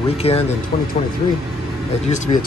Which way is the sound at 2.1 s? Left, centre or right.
Left.